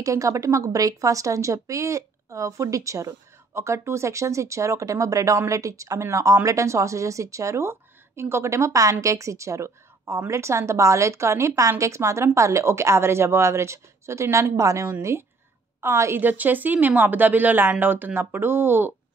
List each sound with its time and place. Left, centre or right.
0.0 s speech: right
7.7 s a woman's voice: right
16.2 s a woman's voice: right